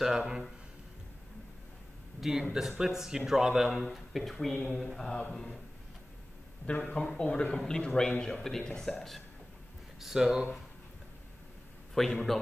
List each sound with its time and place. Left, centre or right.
0.0 s speech: centre
2.1 s speech: centre
6.6 s speech: left; by 9.2 s centre
9.9 s speech: centre
11.9 s speech: centre